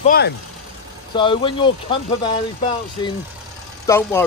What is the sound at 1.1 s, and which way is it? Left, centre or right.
Speech, centre.